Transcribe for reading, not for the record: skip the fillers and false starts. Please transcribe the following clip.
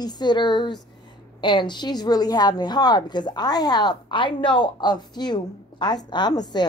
Babysitters, and she's really having it hard because I know a few, I'm gonna say.